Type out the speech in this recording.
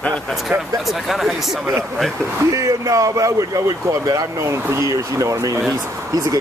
That's kind of how you sum it up, right? Yeah, no, but I wouldn't call him that. I've known him for years, you know what I mean? Oh, yeah. He's a good